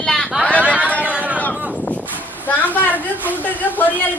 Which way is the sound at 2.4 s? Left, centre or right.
Left.